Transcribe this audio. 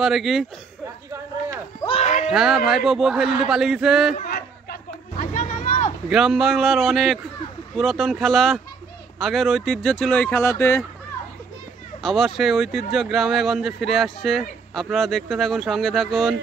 পারে কি? হ্যাঁ, ভাইপো বউ ফেলিতে পালিয়ে গেছে। গ্রাম বাংলার অনেক পুরাতন খেলা, আগের ঐতিহ্য ছিল এই খেলাতে, আবার সেই ঐতিহ্য গ্রামে গঞ্জে ফিরে আসছে। আপনারা দেখতে থাকুন, সঙ্গে থাকুন।